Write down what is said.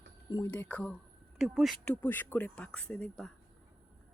ওই দেখো টুপুস টুপুস করে পাকছে, দেখবা।